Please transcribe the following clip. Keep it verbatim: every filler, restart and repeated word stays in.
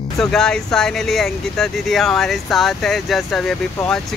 So guys finally Ankita दीदी हमारे साथ है, जस्ट अभी अभी पहुंच।